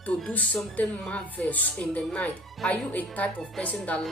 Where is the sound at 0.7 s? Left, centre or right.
Left.